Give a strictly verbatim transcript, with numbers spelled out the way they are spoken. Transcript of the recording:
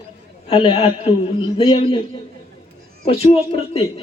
હાલે આ તું દઈ આવીને. પશુઓ પ્રત્યે.